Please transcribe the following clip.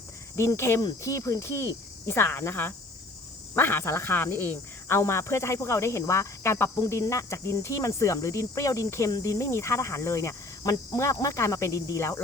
ดินเค็มที่พื้นที่อีสานนะคะ มหาสารคามนี่เอง เอามาเพื่อจะให้พวกเราได้เห็นว่าการปรับปรุงดินนะจากดินที่มันเสื่อมหรือดินเปรี้ยวดินเค็มดินไม่มีธาตุอาหารเลยเนี่ยมันเมื่อกลายมาเป็นดินดีแล้ว